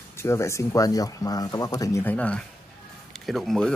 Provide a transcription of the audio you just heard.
Chưa vệ sinh qua nhiều mà các bác có thể nhìn thấy là cái độ mới.